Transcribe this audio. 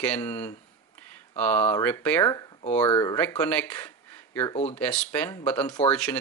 Can repair or reconnect your old S Pen, but unfortunately